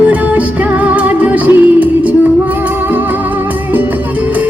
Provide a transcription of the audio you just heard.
অষ্টাদশী ছোঁয়ায়।